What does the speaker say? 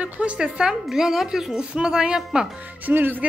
Koş desem Rüya ne yapıyorsun? Isınmadan yapma. Şimdi Rüzgar.